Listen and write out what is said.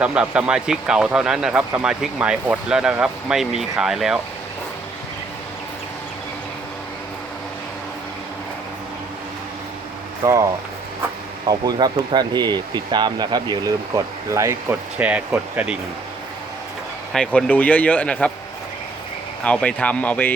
สำหรับสมาชิกเก่าเท่านั้นนะครับ สมาชิกใหม่อดแล้วนะครับ ไม่มีขายแล้ว ก็ ขอบคุณครับทุกท่านที่ติดตามนะครับ อย่าลืมกดไลค์กดแชร์กดกระดิ่ง ให้คนดูเยอะๆนะครับ เอาไปทำเอาไป